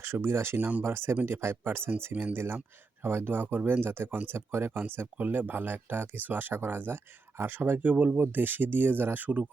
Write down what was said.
182 number 75% cement দিলাম। সবাই দোয়া করবেন যাতে কনসেপ্ট করে, কনসেপ্ট করলে ভালো একটা কিছু আশা করা যায়। আর সবাইকে বলবো দেশি দিয়ে যারা শুরু।